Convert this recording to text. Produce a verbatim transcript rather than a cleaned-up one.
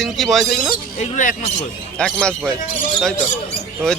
কি বয়স এগুলো? এইগুলো এক মাস বয়স। এক মাস বয়স, তাই তো? তো।